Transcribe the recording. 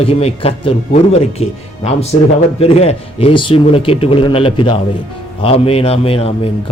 மகிமை கர்த்தர் ஒருவருக்கே. நாம் சிறுக அவர் பெருக. இயேசு மூலம் கேட்டுக்கொள்கிற நல்ல பிதாவே, ஆமேன், ஆமேன், ஆமேன்.